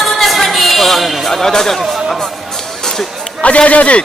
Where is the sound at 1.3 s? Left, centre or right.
Centre.